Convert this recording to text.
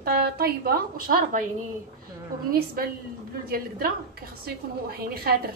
طيبة وشاربه يعني. وبالنسبة للبلول ديال القدرة كيخصو يكون هو يعني خاطر.